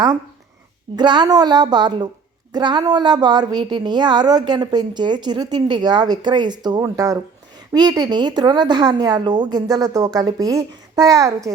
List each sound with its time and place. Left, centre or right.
0.9 s a woman's voice: centre